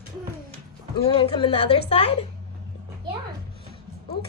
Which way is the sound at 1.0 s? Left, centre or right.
Centre.